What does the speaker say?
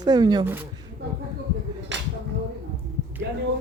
Все у нього. Я не.